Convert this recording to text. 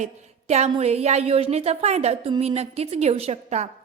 त्यामुळे या योजनेचा फायदा तुम्ही नक्कीच घेऊ शकता.